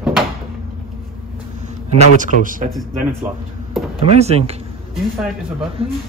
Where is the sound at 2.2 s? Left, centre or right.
Right.